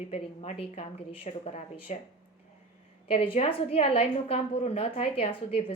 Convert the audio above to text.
Repairing માટે કામગીરી શરૂ કરાવી છે. ત્યારે જ્યાં સુધી આ લાઇનનું કામ પૂરું ન થાય ત્યાં સુધી.